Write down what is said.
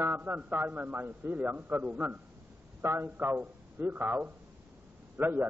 าบนั่นตายใหม่ๆสีเหลืองกระดูกนั่น ตายเก่าสีขาว ละเอียด